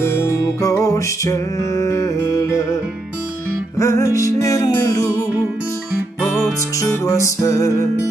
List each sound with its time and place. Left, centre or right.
0.0 s music: left
7.1 s music: left